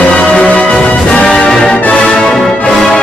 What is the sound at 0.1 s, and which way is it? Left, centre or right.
Music, centre.